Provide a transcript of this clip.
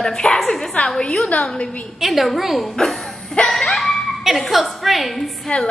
The passenger side where you normally be. In the room. In the close friends. Hello.